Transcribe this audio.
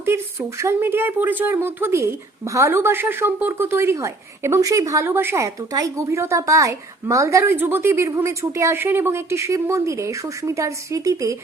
social মিডিয়ায় পরিচয়ের মধ্য দিয়েই ভালোবাসার সম্পর্ক তৈরি হয় এবং সেই ভালোবাসা এতটাই গভীরতা পায়, মালদার ওই যুবতী বীরভূমে ছুটে আসেন এবং একটি শিব মন্দিরে সুস্মিতার স্মৃতিতে